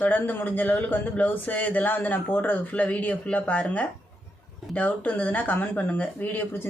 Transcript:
தொடர்ந்து முடிஞ்ச லெவலுக்கு வந்து ப்ளவுஸு இதெல்லாம் வந்து நான் போடுறது ஃபுல்லாக வீடியோ ஃபுல்லாக பாருங்கள். டவுட் இருந்ததுன்னா கமெண்ட் பண்ணுங்கள். வீடியோ பிடிச்சி.